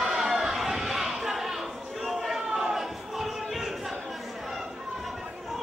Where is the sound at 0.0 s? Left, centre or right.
Centre.